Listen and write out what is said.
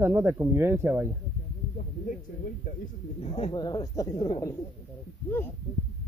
¿No? De convivencia, vaya. Está bien.